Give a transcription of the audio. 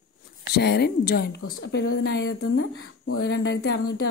Share in joint cost. അപ്പോൾ 70,000-ത്തിൽ നിന്ന് 2,600.